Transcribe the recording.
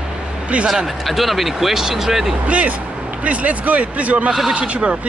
Please, Alan. I don't have any questions ready. Please, please, let's go. Please, you are my favorite YouTuber.